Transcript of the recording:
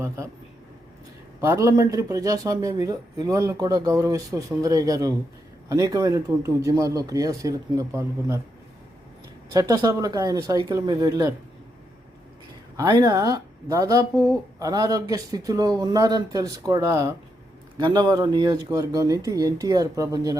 తర్వాత పార్లమెంటరీ ప్రజాస్వామ్య విలువలను కూడా గౌరవిస్తూ సుందరయ్య గారు అనేకమైనటువంటి ఉద్యమాల్లో క్రియాశీలకంగా పాల్గొన్నారు. చట్టసభలకు ఆయన సైకిల్ మీద వెళ్ళారు. ఆయన దాదాపు అనారోగ్య స్థితిలో ఉన్నారని తెలిసి కూడా గన్నవరం నియోజకవర్గం నుంచి ఎన్టీఆర్ ప్రభంజన.